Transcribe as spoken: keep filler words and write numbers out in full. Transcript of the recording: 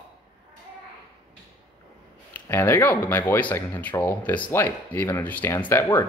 And there you go. With my voice, I can control this light. It even understands that word.